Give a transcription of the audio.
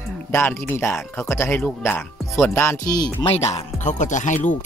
ด้านที่มีด่างเขาก็จะให้ลูกด่าง ส่วนด้านที่ไม่ด่างเขาก็จะให้ลูก